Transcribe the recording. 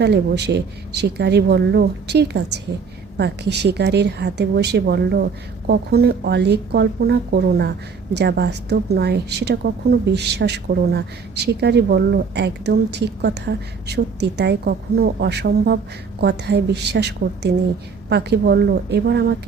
ডালে বসে। শিকারি বলল, ঠিক আছে। পাখি শিকারির হাতে বসে বলল, কখনো অলীক কল্পনা করো না, যা বাস্তব নয় সেটা কখনো বিশ্বাস করো না। শিকারি বলল, একদম ঠিক কথা, সত্যি তাই, কখনো অসম্ভব কথায় বিশ্বাস করতে নেই। পাখি বলল, এবার আমাকে।